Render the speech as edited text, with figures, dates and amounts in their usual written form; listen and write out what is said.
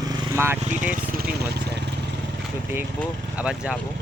মারপিটের shooting হচ্ছে আর কি। তো দেখবো, আবার যাব।